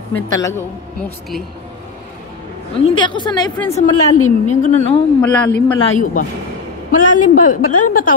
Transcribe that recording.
Talaga, oh, mostly. Hindi ako sanay, friend, sa malalim. Yung ganun, oh, malalim, malayo ba? Malalim ba? Malalim ba?